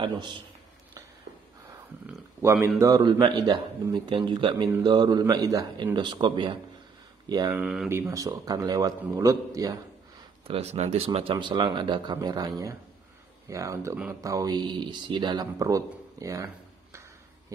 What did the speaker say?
Anus. Wa mindarul ma'idah, demikian juga mindarul ma'idah, endoskop ya, yang dimasukkan lewat mulut ya. Terus nanti semacam selang ada kameranya ya, untuk mengetahui isi dalam perut ya.